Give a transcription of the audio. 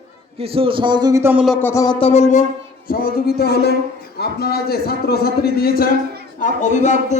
কিছু সহযোগিতামূলক কথাবার্তা বলবো। সহযোগিতা হলো আপনারা যে ছাত্রছাত্রী দিয়েছেন, অভিভাবকদের।